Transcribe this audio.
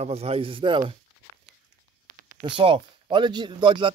As raízes dela. Pessoal, olha de lá.